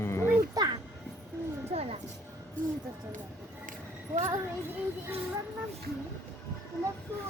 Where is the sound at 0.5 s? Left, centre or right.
Right.